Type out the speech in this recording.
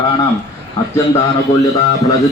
అత్యంతానుకూల్యత ఫల.